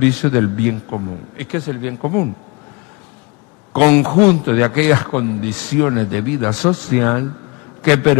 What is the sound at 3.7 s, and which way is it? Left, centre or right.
A man's voice, centre.